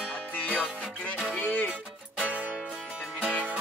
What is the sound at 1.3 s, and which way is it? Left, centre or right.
Music, left.